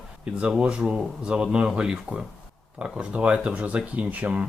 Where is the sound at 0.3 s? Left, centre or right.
Right.